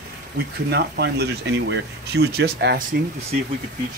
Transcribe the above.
We could not find lizards anywhere. She was just asking to see if we could feed.